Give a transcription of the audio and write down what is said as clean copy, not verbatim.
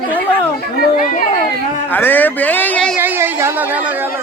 আরে এই এই এই এই গেল গেল গেল।